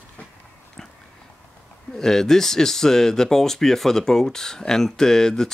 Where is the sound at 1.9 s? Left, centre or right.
Centre.